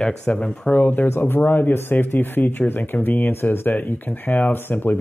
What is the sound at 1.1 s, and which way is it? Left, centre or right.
Speech, left.